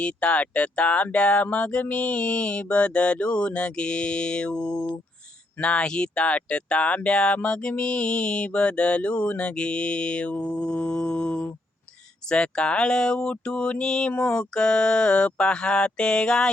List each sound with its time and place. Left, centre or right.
0.0 s speech: left